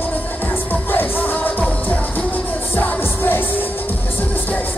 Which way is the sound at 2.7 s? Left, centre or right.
Left.